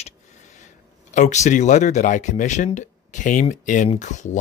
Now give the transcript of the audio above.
Oak City Leather that I commissioned came in clutch.